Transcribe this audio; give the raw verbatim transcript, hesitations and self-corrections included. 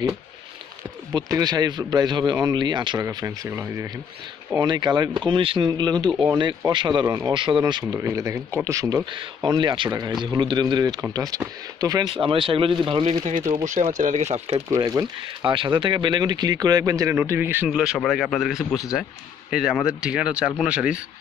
প্রত্যেকটা শাড়ির প্রাইস হবে অনলি আটশো টাকা ফ্রেন্ডস। এগুলো হয় দেখেন অনেক কালার কম্বিনেশনগুলো কিন্তু অনেক অসাধারণ অসাধারণ সুন্দর। এগুলো দেখেন কত সুন্দর, অনলি আটশো টাকা। এই যে হলুদের মধ্যে রেড কন্ট্রাস্ট। তো ফ্রেন্ডস, আমার এই শাড়িগুলো যদি ভালো লেগে থাকে তো অবশ্যই আমার চ্যানেলটাকে সাবস্ক্রাইব করে রাখবেন, আর সাথে থাকা বেল আইকনটি ক্লিক করে রাখবেন যেন নোটিফিকেশনগুলো সবার আগে আপনাদের কাছে পৌঁছে যায়। এই যে আমাদের ঠিকানাটা হচ্ছে আলপনা শাড়িজ।